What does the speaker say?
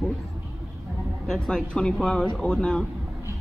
That's like 24 hours old now.